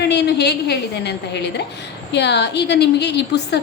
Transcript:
ಹೇಗೆ ಹೇಳಿದ್ದೇನೆ ಅಂತ ಹೇಳಿದರೆ, ಈಗ ನಿಮಗೆ ಈ ಪುಸ್ತಕ.